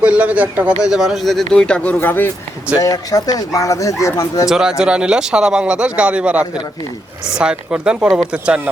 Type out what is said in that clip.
করলাম যে একটা কথা, যে মানুষ যদি দুইটা গরু গাভী দেয় একসাথে, বাংলাদেশের যে প্রান্তে যাবে, জোড়ায় জোড়ায় নিলে সারা বাংলাদেশ গাড়ি ভাড়া ফ্রি। ফ্রি। সাইড করে দেন, পরবর্তী 4।